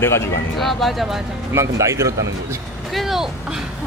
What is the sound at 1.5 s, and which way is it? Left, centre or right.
Speech, right.